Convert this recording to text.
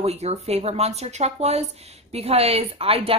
What your favorite monster truck was, because I